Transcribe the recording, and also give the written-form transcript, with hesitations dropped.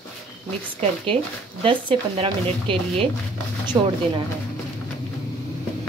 Mix करके 10 से 15 minute के लिए छोड़ देना है।